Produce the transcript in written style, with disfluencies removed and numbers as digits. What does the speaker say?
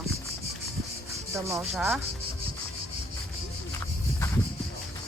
Do morza.